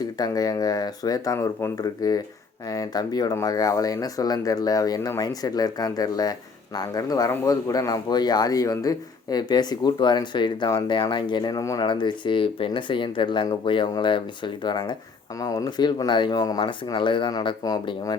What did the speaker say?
அங்கே எங்கள் ஸ்வேதான்னு ஒரு பொண்ணு இருக்குது, என் தம்பியோட மக, அவளை என்ன சொல்லன்னு தெரில, அவள் என்ன மைண்ட் செட்டில் இருக்கான்னு தெரில. நான் அங்கேருந்து வரும்போது கூட நான் போய் ஆதியை வந்து பேசி கூட்டு வரேன்னு சொல்லிட்டு தான் வந்தேன். ஆனால் இங்கே என்னென்னமோ நடந்துச்சு, இப்போ என்ன செய்யன்னு தெரில அங்கே போய் அவங்கள அப்படின்னு சொல்லிட்டு வராங்க. அம்மா ஒன்றும் ஃபீல் பண்ணாதீங்க, உங்கள் மனசுக்கு நல்லது தான் நடக்கும் அப்படிங்கிற மாதிரி.